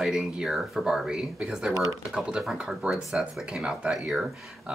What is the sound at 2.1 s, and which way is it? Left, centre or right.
Speech, centre.